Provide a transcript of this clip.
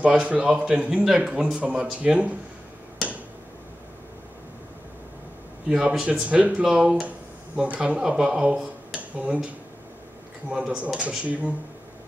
Beispiel auch den Hintergrund formatieren. Hier habe ich jetzt hellblau, man kann aber auch, Moment, kann man das auch verschieben.